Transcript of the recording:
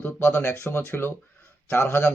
উৎপাদন একসময় ছিল 4,000।